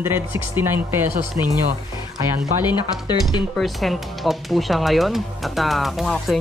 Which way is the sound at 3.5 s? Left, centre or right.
Centre.